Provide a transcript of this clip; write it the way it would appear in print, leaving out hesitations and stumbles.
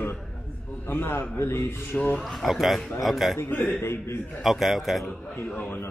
I'm not really sure. Okay. I think it's his debut. Okay. So he 0-0.